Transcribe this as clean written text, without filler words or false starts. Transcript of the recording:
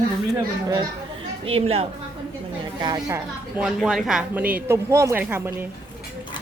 ผมนี่ได้บน เออ อิ่มแล้วบรรยากาศค่ะมวนมวนๆค่ะมื้อนี้ตุ่มโฮมกันค่ะมื้อนี้